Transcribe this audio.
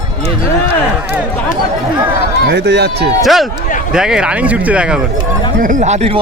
এই তো যাচ্ছে। চল দেখে রানিং ছুটছে, দেখা করে। লাঠির।